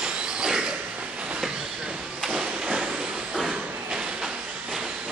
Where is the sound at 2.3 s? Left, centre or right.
Centre.